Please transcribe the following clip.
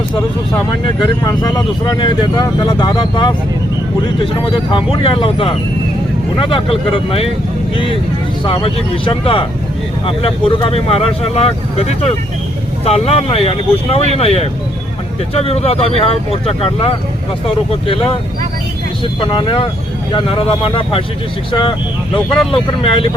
सर्वसामान्य गरीब माणसाला दुसरा न्याय देता, त्याला 10-10 तास पोलीस स्टेशनमध्ये थांबून घ्यायला लावता, गुन्हा दाखल करत नाही. ही सामाजिक विषमता आपल्या पुरोगामी महाराष्ट्राला कधीच चालणार नाही आणि भूषणावही नाही आहे. आणि त्याच्या विरोधात आम्ही हा मोर्चा काढला, रस्ता रोको केलं. निश्चितपणानं या नराधमांना फाशीची शिक्षा लवकरात लवकर मिळाली.